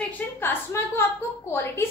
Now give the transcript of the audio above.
Customer को आपको quality.